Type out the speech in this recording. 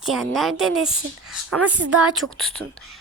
İsteyenler denesin. Ama siz daha çok tutun.